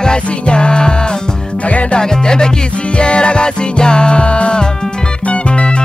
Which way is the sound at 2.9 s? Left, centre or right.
Left.